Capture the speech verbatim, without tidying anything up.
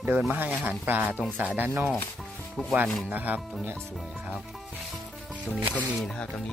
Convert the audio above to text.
เดินมาให้อาหารปลาตรงสาด้านนอกทุกวันนะครับ ตรงเนี้ยสวยครับ ตรงนี้ก็มีนะครับตรงนี้